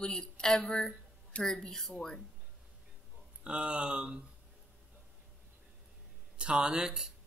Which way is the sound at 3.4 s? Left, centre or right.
Centre.